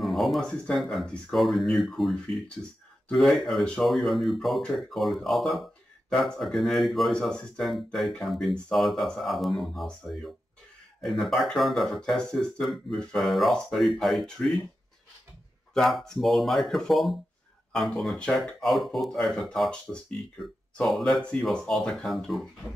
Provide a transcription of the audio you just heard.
On Home Assistant and discover new cool features. Today I will show you a new project called Ada. That's a generic voice assistant that can be installed as an add-on on Hassio. In the background I have a test system with a Raspberry Pi 3, that small microphone, and on a check output I've attached the speaker. So let's see what Ada can do.